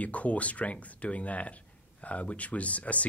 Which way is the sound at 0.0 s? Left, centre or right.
Left.